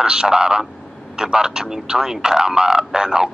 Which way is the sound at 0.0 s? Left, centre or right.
Right.